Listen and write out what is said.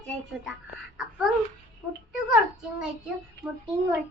കഴിച്ചുട്ടാ. അപ്പം പുട്ട് കുറച്ചും കഴിച്ചു, മുട്ടയും കുറച്ചും.